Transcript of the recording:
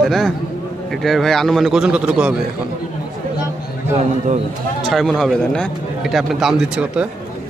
তাই না? এটার ভাই আনুমানিক ওজন কতটুকু হবে এখন? 6 মণ হবে, তাই না? এটা আপনার দাম দিচ্ছে কত?